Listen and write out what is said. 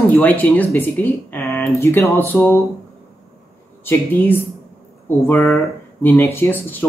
UI changes basically, and you can also check these over the NextJS.